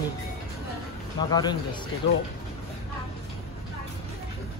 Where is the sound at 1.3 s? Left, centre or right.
Centre.